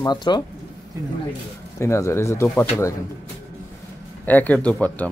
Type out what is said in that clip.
মাত্র 3000। এই যে দোপাট্টা দেখেন, একের দোপাট্টা।